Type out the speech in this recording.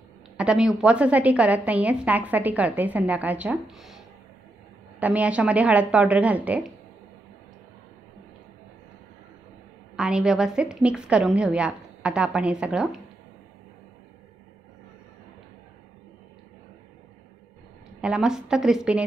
आता मी उपवासासाठी करत नाही आहे, स्नॅक्ससाठी करते संध्याकाळच्या. तर मी याच्यामध्ये हळद पावडर घालते आणि व्यवस्थित मिक्स करून घेऊया आता आपण हे सगळं. याला मस्त क्रिस्पीनेस.